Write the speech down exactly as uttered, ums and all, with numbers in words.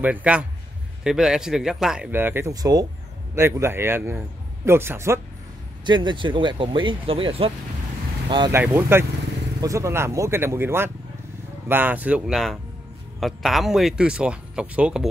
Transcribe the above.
Bền cao. Thì bây giờ em xin được nhắc lại về cái thông số. Đây cũng đẩy được sản xuất trên dây chuyền công nghệ của Mỹ, do Mỹ sản xuất, à, đẩy bốn kênh, công suất nó là mỗi kênh là một nghìn oát và sử dụng là tám mươi tư sò, tổng số cả bốn.